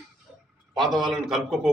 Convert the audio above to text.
పాత వాళ్ళని కలుపుకోపో.